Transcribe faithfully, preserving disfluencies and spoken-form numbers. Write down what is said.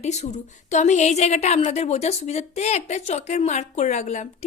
শুরু। তো আমি এই জায়গাটা আপনাদের বোঝার সুবিধার্থে একটা চকের মার্ক করে রাখলাম।